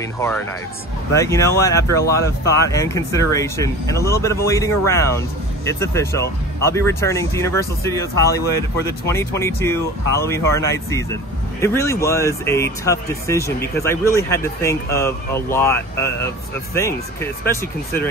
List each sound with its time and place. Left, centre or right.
1.1 s speech: centre